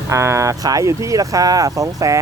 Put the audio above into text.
ขายอยู่ที่ราคา